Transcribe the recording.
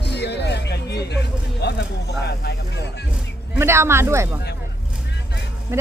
ไม่ได้เอามาด้วยบ่